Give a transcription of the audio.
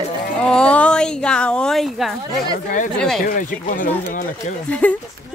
Oiga, oiga. Creo que a él se les quiebra el chico cuando lo usa, no les quiebra.